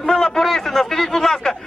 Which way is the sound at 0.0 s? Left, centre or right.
Centre.